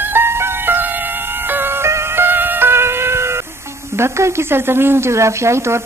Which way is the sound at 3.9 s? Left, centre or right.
Right.